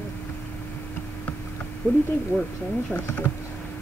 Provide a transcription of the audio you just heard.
What do you think works? I'm gonna try 6.